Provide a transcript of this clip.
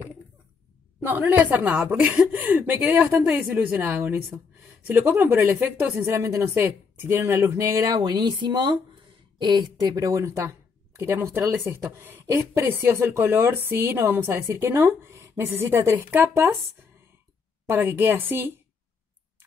No, no le voy a hacer nada porque me quedé bastante desilusionada con eso. Si lo compran por el efecto, sinceramente no sé. Si tienen una luz negra, buenísimo. Pero bueno, está. Quería mostrarles esto. Es precioso el color, sí, no vamos a decir que no. Necesita 3 capas para que quede así.